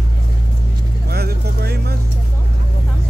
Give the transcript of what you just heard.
Más un poco ahí, más.